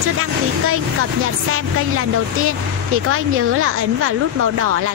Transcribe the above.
Chưa đăng ký kênh, cập nhật xem kênh lần đầu tiên thì các anh nhớ là ấn vào nút màu đỏ là.